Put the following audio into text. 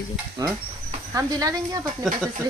हाँ? हम दिला देंगे, आप अपने पैसे से।